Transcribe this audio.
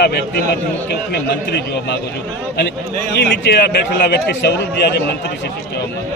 વ્યક્તિમાંથી હું કોઈકને મંત્રી જોવા માગું છું અને એ નીચે બેઠેલા વ્યક્તિ સૌરભજી આજે મંત્રી છે, શું કહેવા માંગુ?